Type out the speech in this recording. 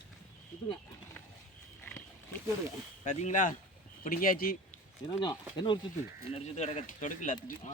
சுத்துங்க, சுத்தி விடுங்க. பார்த்தீங்களா, பிடிக்காச்சு. என்ன ஒரு சுத்து? இன்னொரு சுத்து கிடக்க தொடுக்கல.